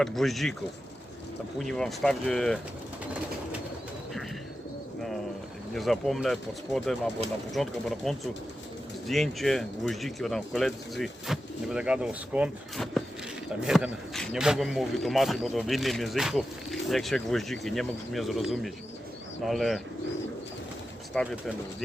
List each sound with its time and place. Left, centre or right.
0.0 s speech: centre
1.5 s speech: centre
5.7 s speech: centre
21.1 s speech: centre